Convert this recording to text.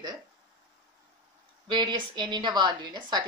Various എന്നിന്റെ വാല്യൂവിനെ.